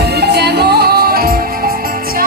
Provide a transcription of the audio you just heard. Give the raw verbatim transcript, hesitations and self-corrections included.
যেমন।